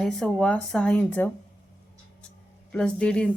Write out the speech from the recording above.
आहे 6.25 inch plus 1.5 inch.